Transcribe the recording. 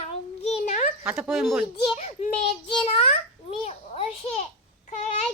आता पोएम बोल. मेजिना मी.